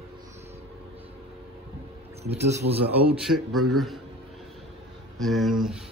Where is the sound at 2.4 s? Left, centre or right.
Centre.